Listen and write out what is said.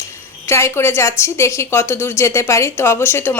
Try করে যাচ্ছি, দেখি কত দূর যেতে পারি। তো অবশ্যই।